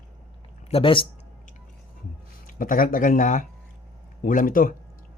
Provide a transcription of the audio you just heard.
The best. Matagal-tagal na ulam ito.